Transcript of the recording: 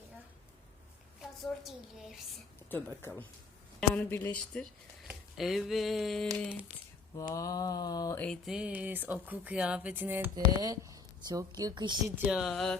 Biraz zor geliyor hepsi. Dur bakalım. Ayağını birleştir. Evet. Wow, Ediz okul kıyafetine de çok yakışacak.